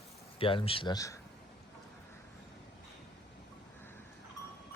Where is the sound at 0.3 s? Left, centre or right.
Centre.